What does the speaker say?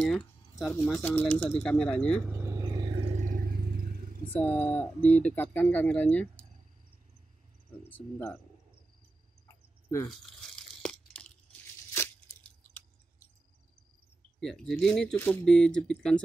Cara pemasangan lensa di kameranya bisa didekatkan kameranya sebentar. Nah, ya, jadi ini cukup dijepitkan.